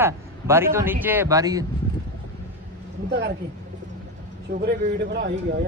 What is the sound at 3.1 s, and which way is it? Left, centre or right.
Speech, right.